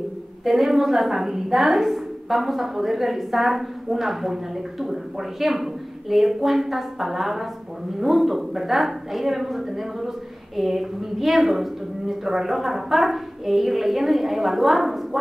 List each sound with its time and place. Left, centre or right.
0.5 s a woman's voice: centre